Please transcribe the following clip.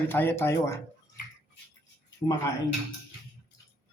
Tayo tayo ah. Kumakain.